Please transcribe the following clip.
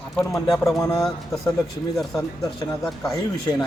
आपण म्हणल्याप्रमाणे तसं लक्ष्मी दर्शनाचा काही विषय नाही.